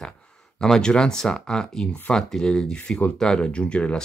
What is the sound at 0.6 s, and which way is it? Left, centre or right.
Speech, centre.